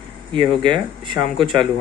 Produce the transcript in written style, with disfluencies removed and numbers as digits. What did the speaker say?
ये हो गया शाम को चालू।